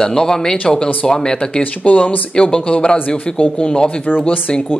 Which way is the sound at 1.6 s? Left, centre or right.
Left.